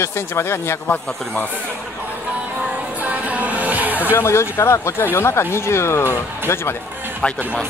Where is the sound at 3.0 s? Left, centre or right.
Right.